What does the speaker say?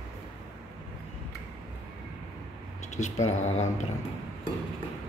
Esto es para la lámpara.